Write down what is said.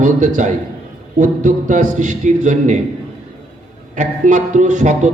বলতে চাই, উদ্যোক্তা সৃষ্টির জন্যে একমাত্র সততা।